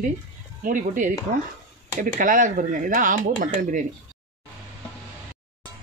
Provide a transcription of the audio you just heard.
மூடி போட்டு எரிப்போம். எப்படி கலராக பாருங்க. இதுதான் ஆம்பூர் மட்டன் பிரியாணி.